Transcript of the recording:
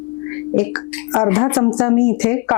एक अर्धा चमचा मी इथे.